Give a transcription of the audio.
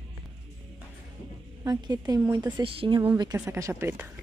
Aqui tem muita cestinha. Vamos ver que é essa caixa preta.